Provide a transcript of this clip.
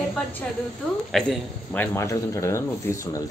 Paper చదువుతూ. అయితే మా ఆయన మాట్లాడుతుంటాడు కదా, నువ్వు తీస్తుండాలి.